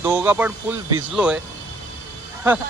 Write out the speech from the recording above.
दोघं पण फुल भिजलोय.